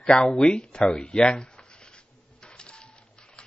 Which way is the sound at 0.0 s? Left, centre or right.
Centre.